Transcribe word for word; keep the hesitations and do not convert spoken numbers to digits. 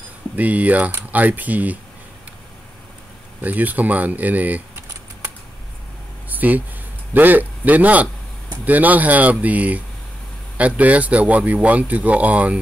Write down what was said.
The uh, I P. I use command N A. See, they they not they not have the address that what we want to go on.